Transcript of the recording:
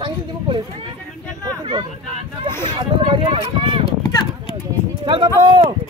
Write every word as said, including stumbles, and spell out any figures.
ଚାଲ ବାବୁ।